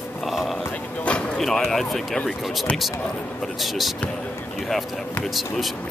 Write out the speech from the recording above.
You know, I think every coach thinks about it, but it's just you have to have a good solution.